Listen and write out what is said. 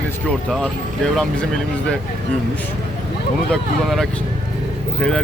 Eski ortağı. Devran bizim elimizde büyümüş. Onu da kullanarak şeyler.